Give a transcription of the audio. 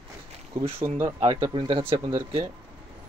খুবই সুন্দর। আরেকটা প্রিন্ট দেখাচ্ছি আপনাদেরকে।